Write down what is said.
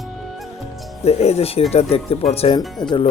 এই যে সিঁড়িটা দেখতে পাচ্ছেন, এই যে।